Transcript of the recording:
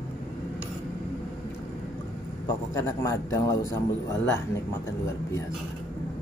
Pokoknya nek madang lauk sambel, walah nikmatnya luar biasa.